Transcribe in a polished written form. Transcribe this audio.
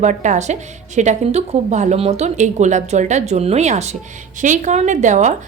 ফ্লেভারটা আসে সেটা কিন্তু খুব ভালো মতন এই গোলাপ জলটার জন্যই আসে, সেই কারণে দেওয়া।